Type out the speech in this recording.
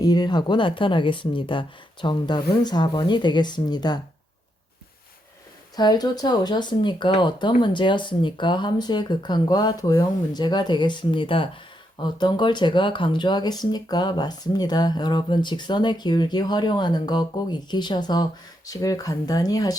1 하고 나타나겠습니다. 정답은 4번이 되겠습니다. 잘 쫓아오셨습니까? 어떤 문제였습니까? 함수의 극한과 도형 문제가 되겠습니다. 어떤 걸 제가 강조하겠습니까? 맞습니다. 여러분, 직선의 기울기 활용하는 거 꼭 익히셔서 식을 간단히 하시.